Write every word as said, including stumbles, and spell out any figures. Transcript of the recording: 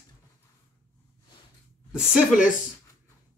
The syphilis.